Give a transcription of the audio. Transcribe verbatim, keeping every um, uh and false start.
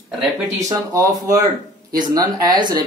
Repetition of word is known as.